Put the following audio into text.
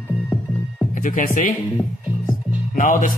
As you can see, now the